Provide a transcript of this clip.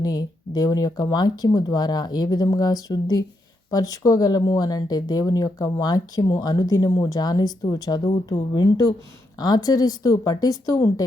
దేవుని యొక్క వాక్యము ద్వారా ఏ విధముగా శుద్ధి పరుచుకోగలము అని అంటే, దేవుని యొక్క వాక్యము అనుదినము ధ్యానిస్తూ, చదువుతూ, వింటూ, ఆచరిస్తూ, పఠిస్తూ ఉంటే.